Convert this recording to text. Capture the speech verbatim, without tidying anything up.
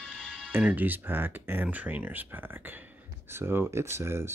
Energies Pack, and Trainers Pack. So it says,